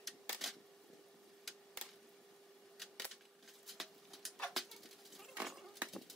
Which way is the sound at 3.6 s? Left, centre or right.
Centre.